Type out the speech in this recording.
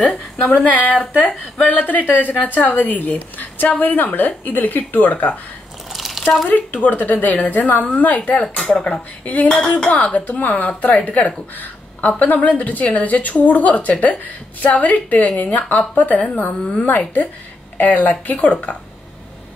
നമ്മൾ നേരത്തെ വെള്ളത്തിലിട്ട് വെച്ചേക്കണ ചവരിയില്ലേ, ചവരി നമ്മൾ ഇതിലേക്ക് ഇട്ട് കൊടുക്കാം. ചവരി ഇട്ട് കൊടുത്തിട്ട് എന്ത് ചെയ്യണമെന്ന് വെച്ചാൽ നന്നായിട്ട് ഇളക്കി കൊടുക്കണം. ഇല്ലെങ്കിൽ അതൊരു ഭാഗത്ത് മാത്രമായിട്ട് കിടക്കും. അപ്പൊ നമ്മൾ എന്തിട്ട് ചെയ്യണമെന്ന് വെച്ചാൽ ചൂട് കുറച്ചിട്ട് ചവരിട്ട് കഴിഞ്ഞ് കഴിഞ്ഞാൽ അപ്പൊ തന്നെ നന്നായിട്ട് ഇളക്കി കൊടുക്കാം.